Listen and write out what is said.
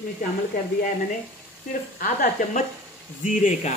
में शामिल कर दिया है मैंने सिर्फ आधा चम्मच जीरे का।